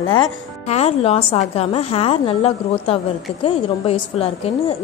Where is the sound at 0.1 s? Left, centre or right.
Left.